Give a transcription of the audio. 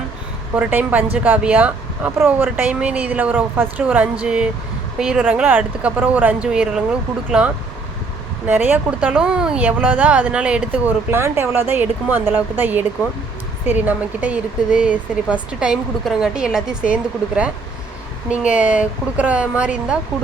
ஒரு டைம் பஞ்சகாவியா, அப்புறம் ஒரு டைமு இதில் ஒரு ஃபஸ்ட்டு ஒரு 5 உயிர் உரங்களும், அடுத்துக்கப்புறம் ஒரு 5 உயிர் உரங்களும் கொடுக்கலாம். நிறையா கொடுத்தாலும் எவ்வளோ தான் அதனால் எடுத்து ஒரு பிளான்ட் எவ்வளோ தான் எடுக்குமோ அந்தளவுக்கு தான் எடுக்கும். சரி, நம்மக்கிட்ட இருக்குது, சரி ஃபஸ்ட்டு டைம் கொடுக்குறங்காட்டி எல்லாத்தையும் சேர்ந்து கொடுக்குறேன். நீங்கள் கொடுக்குற மாதிரி இருந்தால்.